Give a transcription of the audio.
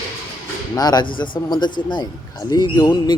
नाराजीचा संबंधच नाही. खाली घेऊन.